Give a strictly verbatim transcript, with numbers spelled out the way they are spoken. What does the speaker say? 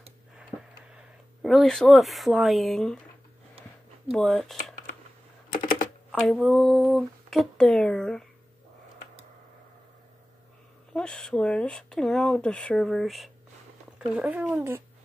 Really slow at flying, but I will get there. I swear, there's something wrong with the servers. Because everyone just